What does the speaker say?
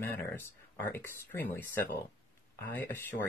Manners are extremely civil, I assure.